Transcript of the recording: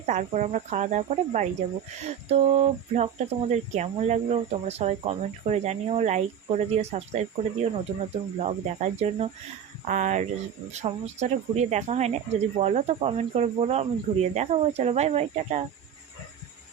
তারপর আমরা খাওয়া দাওয়া করে বাড়ি যাব। তো ভ্লগটা তোমাদের কেমন লাগলো তোমরা সবাই কমেন্ট করে জানিও, লাইক করে দিও, সাবস্ক্রাইব করে দিও নতুন নতুন ভ্লগ দেখার জন্য। আর সমস্তটা ঘুরিয়ে দেখা হয় না, যদি বলো তো কমেন্ট করে বলো, আমি ঘুরিয়ে দেখাবো। চলো bye bye, tata.